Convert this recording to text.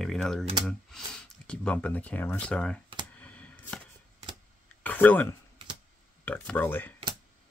Maybe another reason. I keep bumping the camera, sorry. Krillin. Dark Broly.